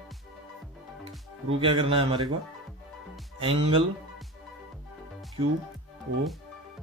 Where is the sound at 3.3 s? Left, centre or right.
Centre.